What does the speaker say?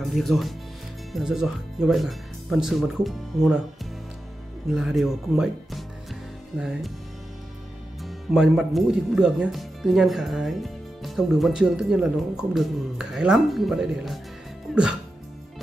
Việc rồi, rất giỏi. Như vậy là văn xương văn khúc, đúng không nào, là đều ở cung mệnh. Đấy. Mà mặt mũi thì cũng được nhé, tư nhan khả ái, thông đường văn chương tất nhiên là nó cũng không được khái lắm, nhưng mà lại để là cũng được.